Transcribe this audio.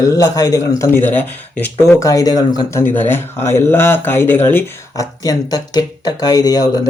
ಎಲ್ಲ ಕಾಯ್ದೆಗಳನ್ನು ತಂದಿದ್ದಾರೆ, ಎಷ್ಟೋ ಕಾಯ್ದೆಗಳನ್ನು ತಂದಿದ್ದಾರೆ. ಆ ಎಲ್ಲ ಕಾಯ್ದೆಗಳಲ್ಲಿ ಅತ್ಯಂತ ಕೆಟ್ಟ ಕಾಯ್ದೆ ಯಾವುದಂದರೆ.